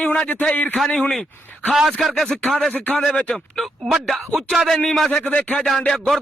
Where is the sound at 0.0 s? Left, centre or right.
Left.